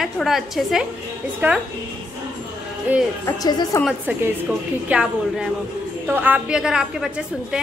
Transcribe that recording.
थोड़ा अच्छे से इसका अच्छे से समझ सके इसको कि क्या बोल रहे हैं वो। तो आप भी अगर आपके बच्चे सुनते हैं।